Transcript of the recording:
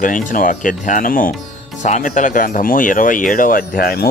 గ్రహించిన వాక్య ధ్యానము సామెతల గ్రంథము 27వ అధ్యాయము.